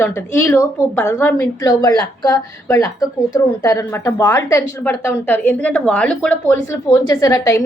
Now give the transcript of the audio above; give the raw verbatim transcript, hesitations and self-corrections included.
ఉంటుంది. ఈ లోపు బలరాం ఇంట్లో వాళ్ళ అక్క వాళ్ళ అక్క కూతురు ఉంటారనమాట. వాళ్ళు టెన్షన్ పడతా ఉంటారు. ఎందుకంటే వాళ్ళు కూడా పోలీసులు ఫోన్ చేశారు ఆ టైం.